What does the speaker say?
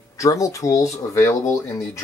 Dremel tools available in the